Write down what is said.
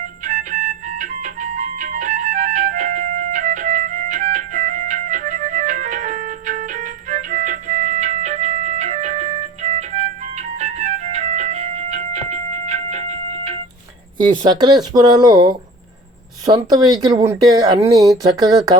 ఈ సకలేశ్వరలో సొంత వెహికల్ ఉంటే అన్నీ చక్కగా.